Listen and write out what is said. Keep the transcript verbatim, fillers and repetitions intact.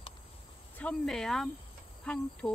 천매암, 황토.